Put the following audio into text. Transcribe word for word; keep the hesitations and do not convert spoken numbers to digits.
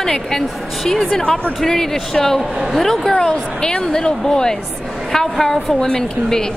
And she is an opportunity to show little girls and little boys how powerful women can be.